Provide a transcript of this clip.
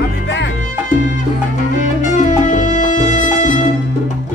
I'll be back.